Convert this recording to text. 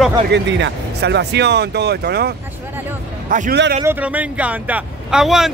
Roja Argentina. Salvación, todo esto, ¿no? Ayudar al otro. Ayudar al otro me encanta. Aguante.